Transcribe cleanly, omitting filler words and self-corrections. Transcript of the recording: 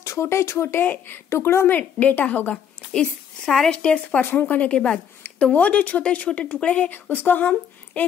छोटे छोटे टुकड़ों में डेटा होगा इस सारे स्टेप्स परफॉर्म करने के बाद। तो वो जो छोटे छोटे टुकड़े हैं उसको हम